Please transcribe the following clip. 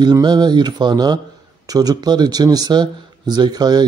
İlme ve irfana, çocuklar için ise zekaya.